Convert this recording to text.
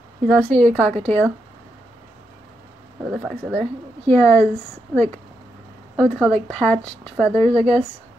He's obviously a cockatiel. What other fox are there? He has, like, what's it called, like patched feathers, I guess.